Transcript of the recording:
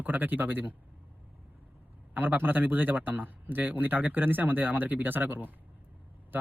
লক্ষ টাকা কীভাবে দিব? আমার বাপ মারা আমি বুঝাইতে পারতাম না যে উনি টার্গেট করে নিছে আমাদেরকে বিটা ছাড়া করবো। তো।